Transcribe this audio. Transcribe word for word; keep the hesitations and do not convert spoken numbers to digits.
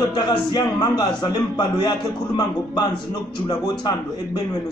Ndodakazi, iyangimangaza le mbhalo yakhe ekhuluma ngobubanzi nokujula kothando ekubeni wena.